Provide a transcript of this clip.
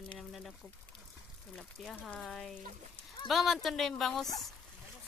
Hindi naman nadakop. Tilapia, hay. Baga man tundo yung bangus.